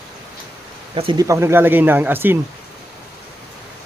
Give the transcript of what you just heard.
Kasi hindi pa ako naglalagay ng asin.